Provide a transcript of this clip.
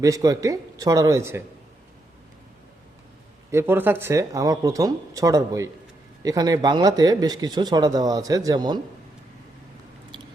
বেশ কয়েকটি ছড়া রয়েছে। এরপরে থাকছে আমার প্রথম ছড়ার বই। এখানে বাংলাতে বেশ কিছু ছড়া দেওয়া আছে, যেমন।